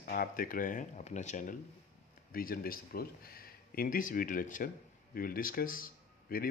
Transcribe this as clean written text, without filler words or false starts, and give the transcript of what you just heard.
आप देख रहे हैं अपना channel Vision Based Approach. In this video lecture we will discuss very